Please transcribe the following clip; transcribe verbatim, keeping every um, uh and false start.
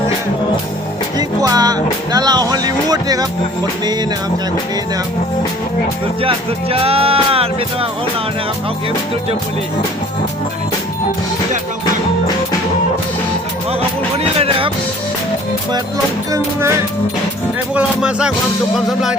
ยิ่งกว่าดาราฮอลลีวูดเนี่ยครับ คนนี้นะครับชายคนนี้นะครับ สุดยอดสุดยอดมิตรภาพของเรานะครับ เขาเข็มสุดจบุรี สุดยอดมากๆขอขอบคุณคนนี้เลยนะครับ เปิดลงกึ่งนะ ให้พวกเรามาสร้างความสุขความสำราญ。